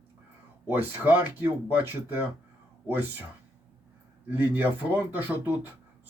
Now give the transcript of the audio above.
Ось Харків, бачите, ось лінія фронту, що тут.